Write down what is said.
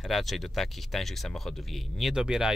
Raczej do takich tańszych samochodów jej nie dobierają.